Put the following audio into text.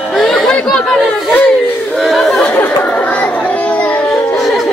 कोई।